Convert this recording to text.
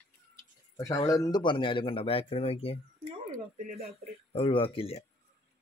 പക്ഷെ അവളെന്ത് പറഞ്ഞാലും കണ്ടോ ബേക്കറി നോക്കിയേ, ഒഴിവാക്കില്ല.